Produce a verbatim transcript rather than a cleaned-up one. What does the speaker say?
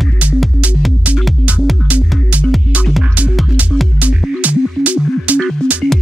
(no speech)